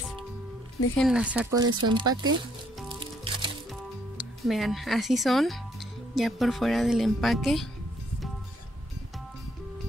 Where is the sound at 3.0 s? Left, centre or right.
Centre.